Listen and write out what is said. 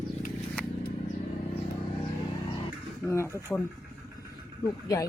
เนี่ยทุกคน ลูกใหญ่